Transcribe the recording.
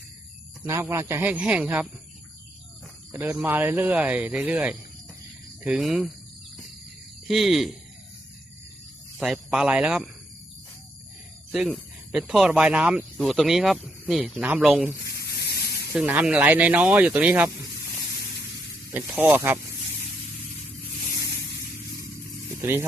น้ำกำลังจะแห้งๆครับ ก็เดินมาเรื่อยๆเรื่อยๆถึงที่ ใส่ปลาไหลแล้วครับ ซึ่งเป็นท่อระบายน้ำอยู่ตรงนี้ครับ นี่น้ำลง ซึ่งน้ำไหลน้อยๆอยู่ตรงนี้ครับ เป็นท่อครับ อยู่ตรงนี้ครับ